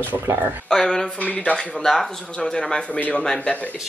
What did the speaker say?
Is wel klaar. Oh ja, we hebben een familiedagje vandaag. Dus we gaan zo meteen naar mijn familie, want mijn beppe is